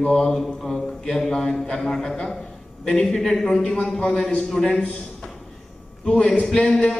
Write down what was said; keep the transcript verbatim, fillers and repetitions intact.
Bengal, uh, Kerala and Karnataka, benefited twenty-one thousand students. To explain them.